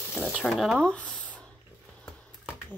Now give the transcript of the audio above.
I'm going to turn it off.